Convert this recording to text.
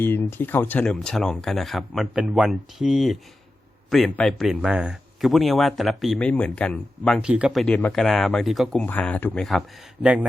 นที่เขาเฉลิมฉลองกันนะครับ มันเป็นวันที่ เปลี่ยนไปเปลี่ยนมา คือพูดง่ายๆว่าแต่ละปีไม่เหมือนกัน บางทีก็ไปเดือนมกราบางทีก็กุมภาถูกไหมครับ ดัง